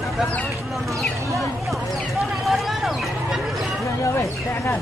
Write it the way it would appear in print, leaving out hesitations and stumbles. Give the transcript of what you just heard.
Iya, wes.